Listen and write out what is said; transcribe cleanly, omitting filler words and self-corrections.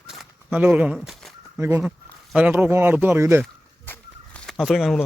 നല്ല വർക്കാണ്. എനിക്കൊണ്ട് അത് രണ്ടര വെക്കുമ്പോൾ അടുപ്പ് നിറയൂലേ, അത്രയും കാണുള്ളൂ.